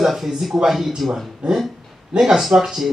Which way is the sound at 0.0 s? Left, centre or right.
Centre.